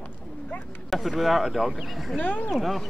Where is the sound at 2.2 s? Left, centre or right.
Left.